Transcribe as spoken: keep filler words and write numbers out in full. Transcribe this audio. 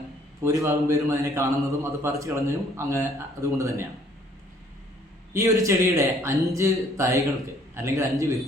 ഭൂരിഭാഗം പേരും അതിനെ കാണുന്നതും അത് പറിച്ചു കളഞ്ഞതും അങ്ങനെ അതുകൊണ്ട് തന്നെയാണ്. ഈ ഒരു ചെടിയുടെ അഞ്ച് തൈകൾക്ക് അല്ലെങ്കിൽ അഞ്ച് വിത്ത്.